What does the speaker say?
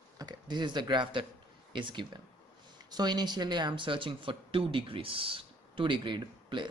Okay, this is the graph that is given. So initially I am searching for 2 degrees, 2 degree.